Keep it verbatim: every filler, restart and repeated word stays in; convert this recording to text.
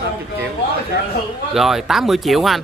Rồi tám mươi triệu hả anh?